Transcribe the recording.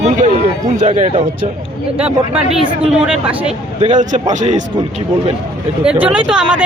মূলত কোন জায়গায় এটা হচ্ছে? এটা ভোটমাটি স্কুল মোড়ের পাশে। দেখা যাচ্ছে পাশেই স্কুল, কি বলবেন একটু? এর জন্যই তো আমাদের।